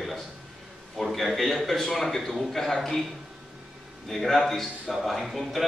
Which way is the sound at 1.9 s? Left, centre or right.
Centre.